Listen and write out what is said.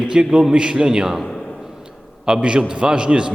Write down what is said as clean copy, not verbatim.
Wielkiego myślenia, abyś odważnie.